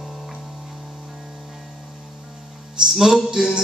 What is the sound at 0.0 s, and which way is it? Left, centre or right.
Music, centre.